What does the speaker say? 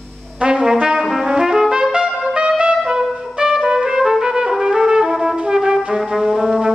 (no speech)